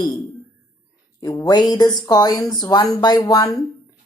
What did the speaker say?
He weighed his coins one by one.